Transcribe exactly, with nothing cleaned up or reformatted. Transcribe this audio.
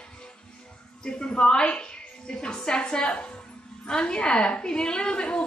Different bike, different setup, and yeah, feeling a little bit more